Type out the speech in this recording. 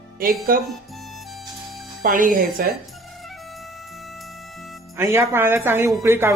1 cup पाणी घ्यायचं आहे आणि या पाण्याला चांगली उकळी काढून.